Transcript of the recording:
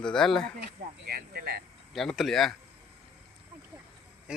இருந்ததா இல்லை கிணத்துலையா?